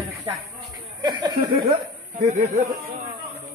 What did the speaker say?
Pecah.